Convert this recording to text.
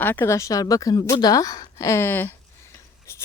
Arkadaşlar bakın bu da.